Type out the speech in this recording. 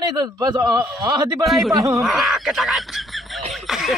નહીં તો બસ આ હતી બનાવી પાછું.